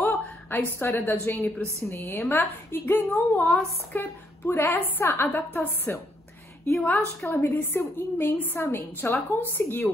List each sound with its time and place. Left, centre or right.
0.0 s a sound: left
0.7 s a woman's voice: left
7.3 s a woman's voice: left